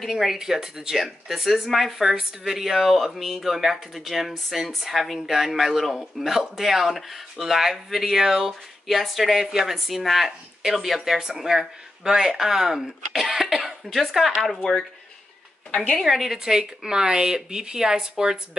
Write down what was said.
Getting ready to go to the gym. This is my first video of me going back to the gym since having done my little meltdown live video yesterday. If you haven't seen that, it'll be up there somewhere. But just got out of work. I'm getting ready to take my BPI Sports.